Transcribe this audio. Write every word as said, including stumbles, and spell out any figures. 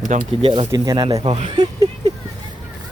ไม่ต้องกินเยอะเรากินแค่นั้นเลยพอ